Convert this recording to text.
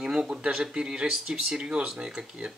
Могут даже перерасти в серьезные какие-то.